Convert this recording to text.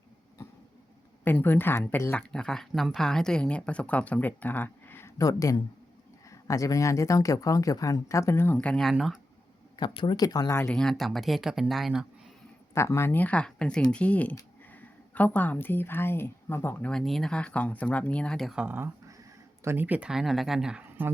เป็นพื้นฐานเป็นหลักนะคะนำพาให้ตัวเองเนี่ยประสบความสำเร็จนะคะ โดดเด่น อาจจะเป็นงานที่ต้องเกี่ยวข้องเกี่ยวพันถ้าเป็นเรื่องของการงานเนาะ กับธุรกิจออนไลน์หรืองานต่างประเทศก็เป็นได้เนาะ ประมาณนี้ค่ะ เป็นสิ่งที่ ข้อความที่ไพ่มาบอกในวันนี้นะคะ ของสำหรับนี้นะคะ เดี๋ยวขอตัวนี้ปิดท้ายหน่อยแล้วกันค่ะ